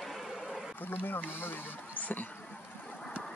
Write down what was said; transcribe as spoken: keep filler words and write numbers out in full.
Perlomeno non la vedo. Sì.